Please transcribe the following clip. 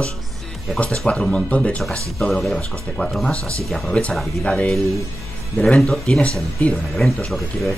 De costes 4 un montón, de hecho casi todo lo que lleva es coste 4 más, así que aprovecha la habilidad del evento. Tiene sentido en el evento, es lo que quiero decir.